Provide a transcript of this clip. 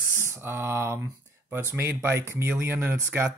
But it's made by Chameleon, and it's got